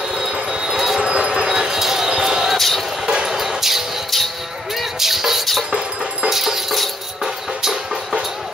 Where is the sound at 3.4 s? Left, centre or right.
Centre.